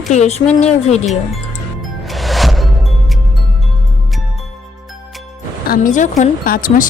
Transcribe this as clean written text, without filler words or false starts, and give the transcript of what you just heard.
প্রিয়স্মির new video. আমি যখন 5 মাসের